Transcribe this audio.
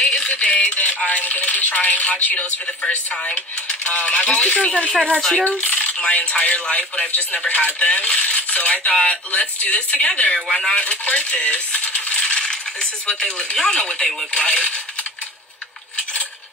Today is the day that I'm going to be trying hot Cheetos for the first time. I've always seen these never tried hot Cheetos? Like, my entire life, but I've just never had them. So I thought, let's do this together. Why not record this? This is what they look. Y'all know what they look like.